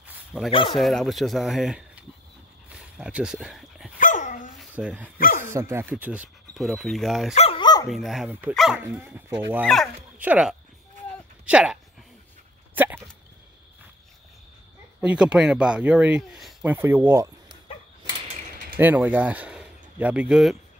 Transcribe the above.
But like I said, I was just out here. I just said this is something I could just put up for you guys, being that I haven't put something for a while. Shut up. Shut up. What you complaining about? You already went for your walk. Anyway, guys, you all be good.